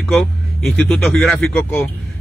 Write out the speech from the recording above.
Instituto Geográfico.